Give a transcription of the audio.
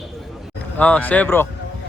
ಹಾಂ, ಸೇ ಬ್ರೋ.